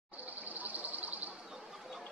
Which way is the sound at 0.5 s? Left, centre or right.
Right.